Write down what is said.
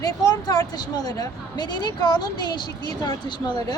Reform tartışmaları, medeni kanun değişikliği tartışmaları.